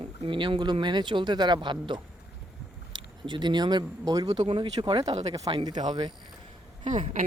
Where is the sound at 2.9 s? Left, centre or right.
Right.